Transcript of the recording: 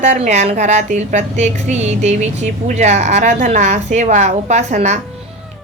दरम्यान घरातील प्रत्येक स्त्री देवीची पूजा, आराधना, सेवा, उपासना.